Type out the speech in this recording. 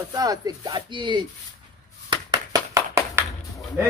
Ça, c'est gâté.